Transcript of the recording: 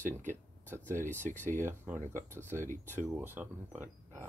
Didn't get to 36 here, might have got to 32 or something, but